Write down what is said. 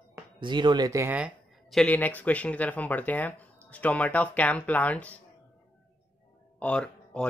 0 लेते हैं। चलिए नेक्स्ट क्वेश्चन की तरफ हम बढ़ते हैं। Stomata of cam plants और।